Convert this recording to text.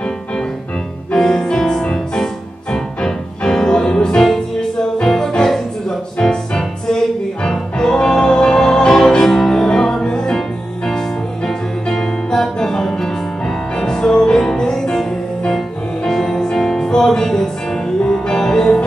My name is, it's nice to meet you. While you were saying to yourself, forget introductions, take me outdoors. There are many stages that the heart goes through, and so it may take ages before he gets to you. But if